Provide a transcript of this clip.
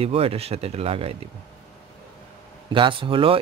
দিব, এটার সাথে এটা লাগাই দিব। গাছ হলো।